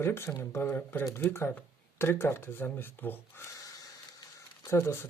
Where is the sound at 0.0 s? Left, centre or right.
Left.